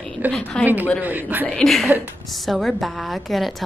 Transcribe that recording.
I'm literally insane. So we're back and it